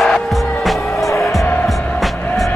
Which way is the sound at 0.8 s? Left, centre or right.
Left.